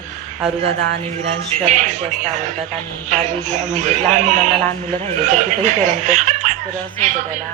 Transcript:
आरुदादा आणि विरांश त्याला खूप जास्त आवडतात आणि पारवीला म्हणजे लहान मुलांना लहान मुलं राहिले तर कुठेही करमतं, तर असं होतं त्याला.